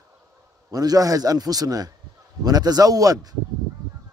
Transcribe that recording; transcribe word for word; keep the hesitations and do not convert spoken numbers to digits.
ونجهز أنفسنا ونتزود.